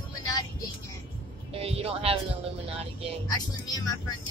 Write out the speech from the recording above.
Illuminati gang at? You don't have an Illuminati gang. Actually, me and my friend.